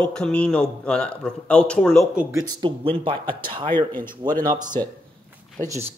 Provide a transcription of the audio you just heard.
Camino, El Toro Loco gets the win by a tire inch. What an upset. They just